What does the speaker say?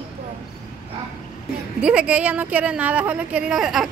Dice que ella no quiere nada, solo quiere ir a